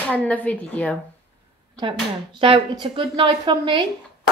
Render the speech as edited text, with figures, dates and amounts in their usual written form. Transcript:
End the video. Don't know. So it's a good night from me.